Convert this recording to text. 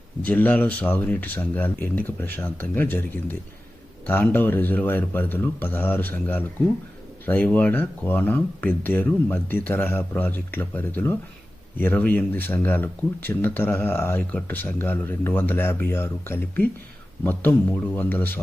జిల్లాలో సాగునీటి సంఘాల ఎన్నిక ప్రశాంతంగా జరిగింది. తాండవ రిజర్వాయర్ పరిధిలో 16 సంఘాలకు, రైవాడ, కోనాం, పెద్దేరు మధ్య తరహా ప్రాజెక్టుల పరిధిలో 28 సంఘాలకు, చిన్న తరహా ఆయకట్టు సంఘాలు 256 కలిపి మొత్తం 300.